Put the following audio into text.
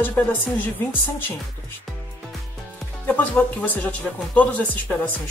De pedacinhos de 20 centímetros. Depois que você já tiver com todos esses pedacinhos